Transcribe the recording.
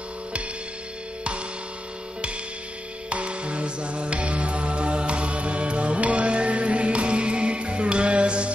As I lie awake, rest.